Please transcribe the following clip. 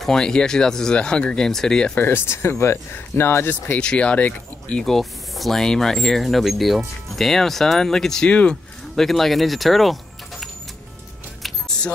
Point. He actually thought this was a Hunger Games hoodie at first, but nah, just patriotic eagle flame right here. No big deal. Damn, son, look at you, looking like a Ninja Turtle.